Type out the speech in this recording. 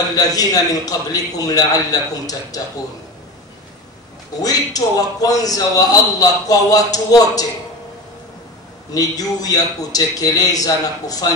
Walladhina min qablikum la'allakum tattaqun. Wito wa kwanza wa Allah kwa watu wote ni juu ya kutekeleza na kufanya.